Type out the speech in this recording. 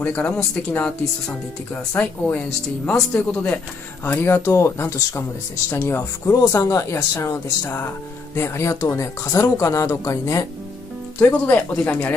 これからも素敵なアーティストさんでいてください。応援しています。ということで、ありがとう。なんとしかもですね、下にはフクロウさんがいらっしゃるのでした。ね、ありがとうね。飾ろうかな、どっかにね。ということで、お手紙あり